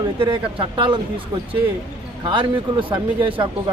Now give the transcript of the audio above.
వ్యతిరేక చట్టాలను తీసుకొచ్చి కార్మికులు సమ్మె చేసే హక్కు.